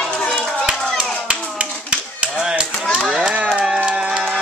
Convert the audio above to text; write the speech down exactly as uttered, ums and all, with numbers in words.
All right, take it down. Yeah.